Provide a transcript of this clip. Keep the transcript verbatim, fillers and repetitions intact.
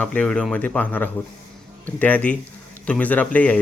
आपल्या व्हिडिओमध्ये पाहणार आहोत. पण त्याआधी तुम्ही जर आपल्या या.